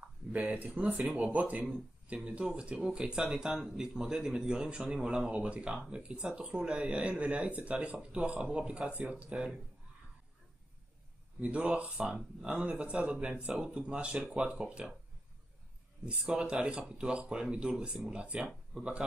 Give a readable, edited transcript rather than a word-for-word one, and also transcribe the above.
בתכנון מפעילים רובוטים תלמדו ותראו כיצד ניתן להתמודד עם אתגרים שונים מעולם הרובוטיקה, וכיצד תוכלו לייעל ולהאיץ את תהליך הפיתוח עבור אפליקציות כאלו. מידול רחפן, אנו נבצע זאת באמצעות דוגמה של קוואדקופטר. נסקור את תהליך הפיתוח כולל מידול וסימולציה, ובקרה.